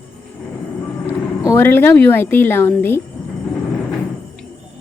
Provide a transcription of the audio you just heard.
ఓవరాల్గా వ్యూ అయితే ఇలా ఉంది.